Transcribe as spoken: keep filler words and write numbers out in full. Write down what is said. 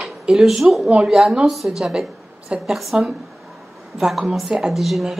Et le jour où on lui annonce ce diabète, cette personne va commencer à dégénérer.